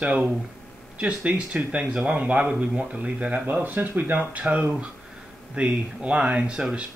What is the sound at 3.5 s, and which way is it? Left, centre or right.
Speech, right.